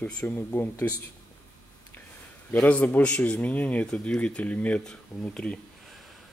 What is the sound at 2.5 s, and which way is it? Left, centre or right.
A man's voice, left.